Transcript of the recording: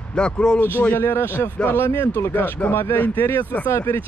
Da, Crolul 2. Și el era șef Parlamentului, ca și cum avea interesul să apere.